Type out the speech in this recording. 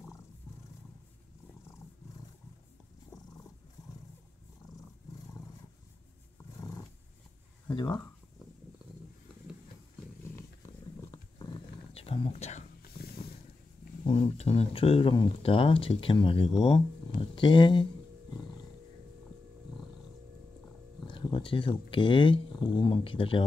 하지마. 밥 먹자. 오늘부터는 초유랑 먹자. 제이캔 말고. 알았지? 설거지해서 올게. 5분만 기다려.